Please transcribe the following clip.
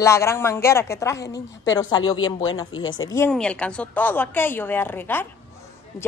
La gran manguera que traje, niña, pero salió bien buena, fíjese. Bien, me alcanzó todo aquello, ve a regar.